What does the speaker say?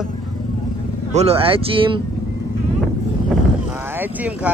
बोलो ऐचिम। हाँ ऐचिम खा।